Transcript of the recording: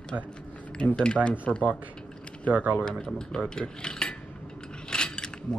Tai eniten bang for buck työkaluja, mitä mut löytyy.